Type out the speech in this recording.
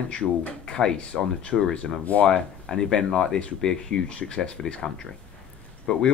Case on the tourism of why an event like this would be a huge success for this country. But we